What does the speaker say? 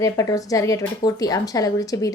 రేపటి రోజు జరిగేటువంటి పూర్తి అంశాల గురించి మీరు.